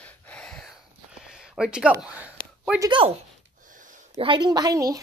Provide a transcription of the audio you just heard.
Where'd you go? Where'd you go? You're hiding behind me.